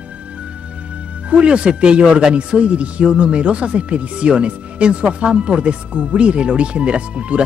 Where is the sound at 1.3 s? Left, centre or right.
Right.